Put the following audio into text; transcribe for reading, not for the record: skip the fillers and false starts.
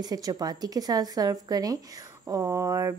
इसे चपाती के साथ सर्व करें और।